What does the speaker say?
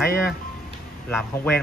Thấy làm không quen.